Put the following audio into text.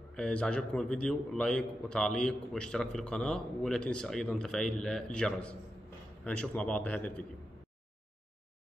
إذا عجبكم الفيديو لايك وتعليق واشتراك في القناة، ولا تنسى أيضا تفعيل الجرس. هنشوف مع بعض هذا الفيديو.